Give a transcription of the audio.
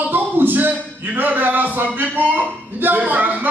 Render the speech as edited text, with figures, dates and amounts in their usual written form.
Tó kù ṣe. You know, there are some people, they cannot.